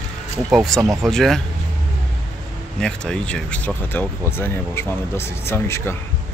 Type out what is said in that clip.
Upał w samochodzie. Niech to idzie już trochę to ochłodzenie, bo już mamy dosyć, co Miśka?